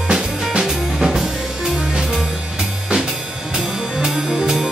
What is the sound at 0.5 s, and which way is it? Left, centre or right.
Drum kit, centre.